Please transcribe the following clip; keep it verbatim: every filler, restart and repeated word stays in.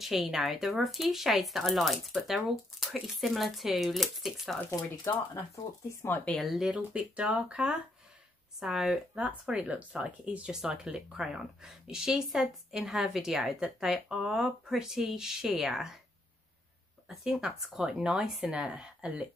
Chino. There were a few shades that I liked, but they're all pretty similar to lipsticks that I've already got, and I thought this might be a little bit darker. So that's what it looks like. It is just like a lip crayon. But she said in her video that they are pretty sheer. I think that's quite nice in a, a lip